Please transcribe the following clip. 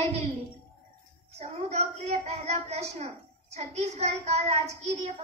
दिल्ली। समूह 2 के लिए पहला प्रश्न, छत्तीसगढ़ का राजकीय।